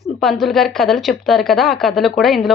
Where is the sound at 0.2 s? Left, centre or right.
Centre.